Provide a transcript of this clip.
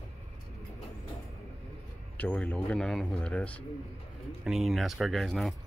Joey Logano, I don't know who that is. Any NASCAR guys know?